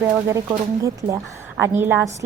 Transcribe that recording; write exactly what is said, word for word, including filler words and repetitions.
वगैरे करून घेतल्या आणि लास्ट.